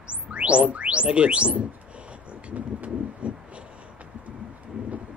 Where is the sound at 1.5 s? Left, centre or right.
Right.